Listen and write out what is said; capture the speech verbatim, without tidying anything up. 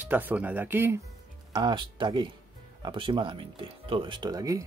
Esta zona de aquí hasta aquí, aproximadamente. Todo esto de aquí.